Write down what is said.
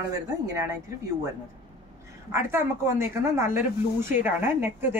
വരുന്നത്. ഇങ്ങനെയാണ് അതിന്റെ വ്യൂ വരുന്നത്. അടുത്ത നമുക്ക് വന്നേക്കുന്ന നല്ലൊരു ബ്ലൂ ഷെയ്ഡാണ്. നെക്ക്.